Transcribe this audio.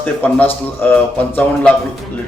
ते 50-55 लाख.